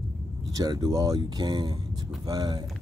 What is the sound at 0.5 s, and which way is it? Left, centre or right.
Speech, right.